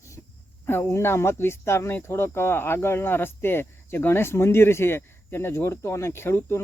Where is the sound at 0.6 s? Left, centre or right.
Left.